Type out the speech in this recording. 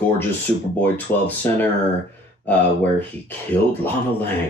Gorgeous Superboy 12 Center, where he killed Lana Lang.